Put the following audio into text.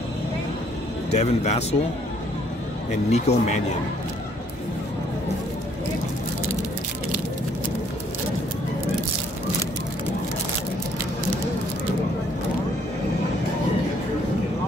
Devin Vassell and Nico Mannion.